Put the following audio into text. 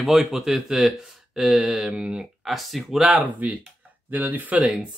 Voi potete assicurarvi della differenza.